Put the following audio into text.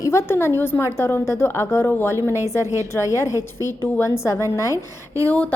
ಇವತ್ತು ನಾನು ಯೂಸ್ ಮಾಡ್ತಾ ಇರುವಂಥದ್ದು Agaro volumizer hair dryer HV2179. ಇದು.